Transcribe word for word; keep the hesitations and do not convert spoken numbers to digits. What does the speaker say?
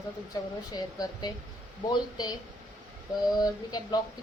तुमच्याबरोबर शेअर करते, बोलते. तर मी काय ब्लॉग.